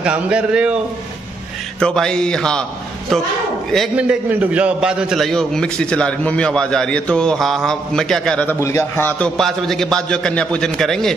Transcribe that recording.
काम कर रहे हो। तो भाई हाँ, तो एक मिनट रुक जाओ, बाद में चलाइयो, मिक्सी चला रही मम्मी, आवाज आ रही है। तो हाँ, मैं क्या कह रहा था भूल गया। हाँ, तो 5 बजे के बाद जो कन्या पूजन करेंगे।